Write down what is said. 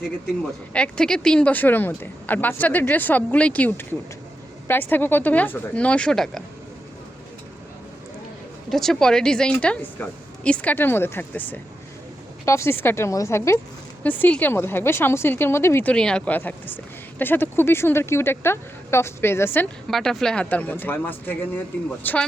থেকে 3 বছর। 1 থেকে 3 বছরের মধ্যে। আর বাচ্চাদের ড্রেস সবগুলোই cute cute. Price থাকবে কত ভাইয়া? 900 টাকা। 900 টাকা। এটা হচ্ছে পরের ডিজাইনটা। স্কার্ট। স্কার্টের মধ্যে থাকতেছে, টপস স্কার্টের মধ্যে থাকবে, সিল্কের মধ্যে থাকবে, শামু সিল্কের মধ্যে, ভিতরে ইনার করা থাকতেছে। এটার সাথে খুবই সুন্দর কিউট একটা টপস পেয়ে যাচ্ছেন বাটারফ্লাই হাতার মধ্যে। 6 মাস থেকে নিয়ে 3 বছর। 6।